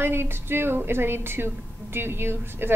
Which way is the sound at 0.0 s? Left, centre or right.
Right.